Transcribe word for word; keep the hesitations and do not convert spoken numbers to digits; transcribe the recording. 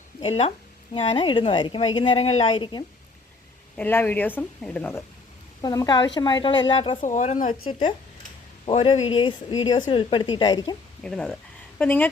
എല്ലാം ഞാൻ ഇടുന്നതായിരിക്കും. വൈകുന്നേരങ്ങളിലായിരിക്കും എല്ലാ വീഡിയോസും ഇടുന്നത്. അപ്പോൾ നമുക്ക് ആവശ്യമായിട്ടുള്ള എല്ലാ ഡ്രസ്സും ഓരോന്ന് വെച്ചിട്ട് ഓരോ വീഡിയോസ് വീഡിയോസിൽ ഉൾപ്പെടുത്തിയിട്ടായിരിക്കും ഇടുന്നത്. അപ്പോൾ നിങ്ങൾക്ക്.